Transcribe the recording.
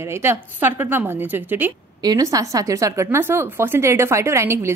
है त। सर्टकटमा भनिदिन्छु एकचोटि, हेर्नुहोस् साथीहरू सर्टकटमा। So fossil pteridophyte हो, राइनेक भिलेज।